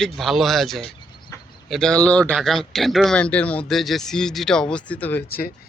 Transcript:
ঠিক ভালো হয়ে যায়। এটা হলো ঢাকা ক্যান্টনমেন্টের মধ্যে যে সিএসডিটা অবস্থিত হয়েছে।